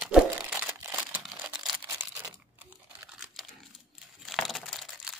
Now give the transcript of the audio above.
(no speech)